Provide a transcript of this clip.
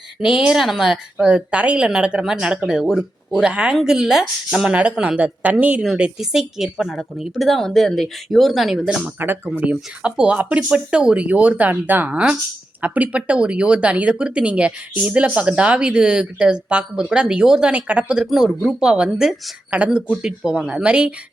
நேராக நம்ம தரையில் நடக்கிற மாதிரி நடக்க முடியாது. ஒரு ஆங்கிளில் நம்ம நடக்கணும். அந்த தண்ணீரினுடைய திசைக்கு ஏற்ப நடக்கணும். இப்படி தான் வந்து அந்த யோர்தானை வந்து நம்ம கடக்க முடியும். அப்போது அப்படிப்பட்ட ஒரு யோர்தான் தான், அப்படிப்பட்ட ஒரு யோர்தான். இதை குறித்து நீங்கள் இதில் பார்க்க தாவீது கிட்ட பார்க்கும்போது கூட அந்த யோர்தானை கடப்பதற்குன்னு ஒரு குரூப்பாக வந்து கடந்து கூட்டிகிட்டு போவாங்க. அது மாதிரி.